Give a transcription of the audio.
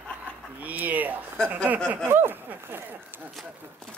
Yeah.